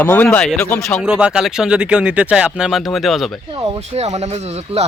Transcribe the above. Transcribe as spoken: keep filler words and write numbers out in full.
মমিন ভাই, এরকম সংগ্রহ বা কালেকশন যদি কেউ নিতে চায়, আপনার মাধ্যমে দেওয়া যাবে? হ্যাঁ, অবশ্যই আমার নামে যোগাযোগ করলে।